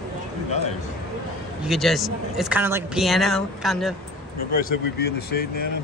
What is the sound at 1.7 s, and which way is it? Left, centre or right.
Speech, centre.